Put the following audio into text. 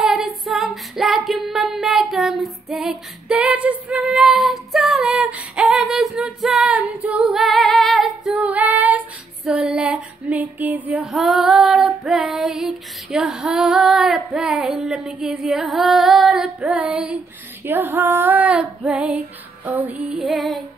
It sound like you might make a mistake. There's just one life to live, and there's no time to waste, to waste. So let me give your heart a break, your heart a break. Let me give your heart a break, your heart a break. Oh yeah.